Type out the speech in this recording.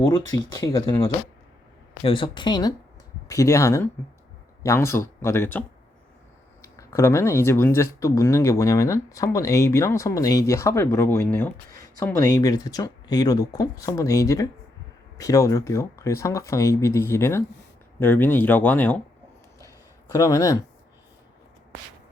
5루트 2k가 되는 거죠. 여기서 k는 비례하는 양수가 되겠죠? 그러면은 이제 문제에서 또 묻는 게 뭐냐면은 선분 AB랑 선분 AD 합을 물어보고 있네요. 선분 AB를 대충 A로 놓고 선분 AD를 B라고 놓을게요. 그리고 삼각형 ABD 길이는 넓이는 2라고 하네요. 그러면은